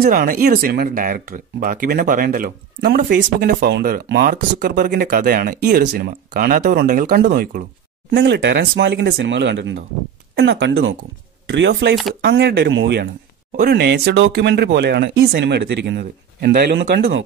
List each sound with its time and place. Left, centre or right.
0.0 s speech: right
11.9 s speech: centre
12.2 s speech: right